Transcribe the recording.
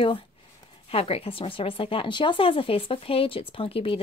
Have great customer service like that. And she also has a Facebook page. It's PunkyBee